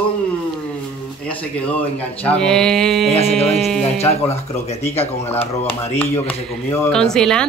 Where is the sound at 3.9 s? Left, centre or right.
Left.